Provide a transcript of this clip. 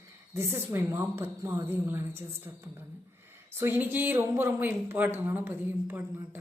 This is my mom Padmavathi. உங்களை நினச்சி start பண்ணுறாங்க. ஸோ இன்றைக்கி ரொம்ப ரொம்ப இம்பார்ட்டண்டான பதிவு, இம்பார்ட்டண்டான.